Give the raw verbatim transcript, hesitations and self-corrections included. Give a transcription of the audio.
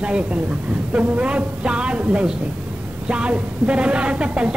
ये करना, तो वो चाल जैसे चाल जरा जरा सा पलटा।